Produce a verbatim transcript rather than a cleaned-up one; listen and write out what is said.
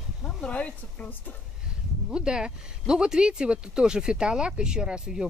Нам нравится просто. Ну да. Ну вот видите, вот тоже фитолакка, еще раз ее.